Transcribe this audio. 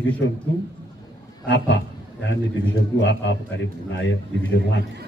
Division 2 hapa, yaani Division 2 hapa hapo karibu na Division 1.